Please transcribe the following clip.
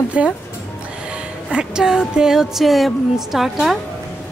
মধ্যে একটাতে হচ্ছে স্টার্টার।